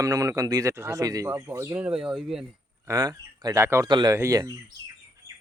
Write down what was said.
আপনি মনে করেন 2000 টাকা শেষ হয়ে যাবে। হইবে না ভাই, হইবে না। হ্যাঁ, খালি ঢাকা হরতাল হইয়া।